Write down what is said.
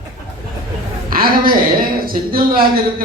ஆகவே செந்தில்ராஜ்.